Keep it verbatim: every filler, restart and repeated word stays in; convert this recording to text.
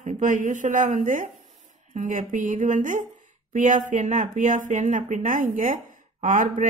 இப்போ யூஸ்வலாக வந்து இங்கே பி இது வந்து பி ஆஃப் என்ன, P of n அப்படின்னா இங்கே ஆர்.